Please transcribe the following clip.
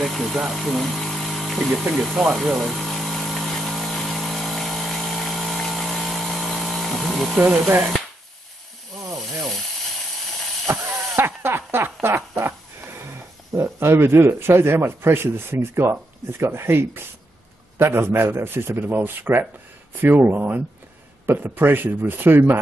Is up, you know. Keep your finger tight, really. I think we'll turn it back. Oh, hell. That overdid it. Shows you how much pressure this thing's got. It's got heaps. That doesn't matter, that was just a bit of old scrap fuel line. But the pressure was too much.